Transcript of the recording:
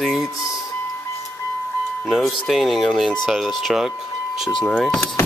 Seats. No staining on the inside of this truck, which is nice.